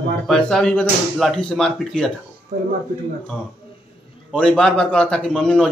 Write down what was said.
पैसा भी हुआ तो लाठी से मारपीट किया था। पहले मारपीट हुआ था। हाँ, और ये बार बार कहा था कि मम्मी।